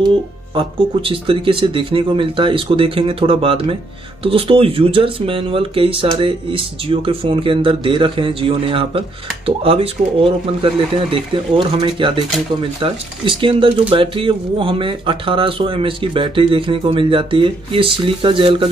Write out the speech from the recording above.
तो आपको कुछ इस तरीके से देखने को मिलता है, इसको देखेंगे थोड़ा बाद में। तो दोस्तों यूजर्स मैनुअल कई सारे इस जियो के फ़ोन के अंदर दे रखे हैं जियो ने यहाँ पर। तो अब इसको और ओपन कर लेते हैं, देखते हैं और हमें क्या देखने को मिलता है। इसके अंदर जो बैटरी है वो हमें 1800 mAh की बैटरी देखने को मिल जाती है। ये सिलिका जेल का।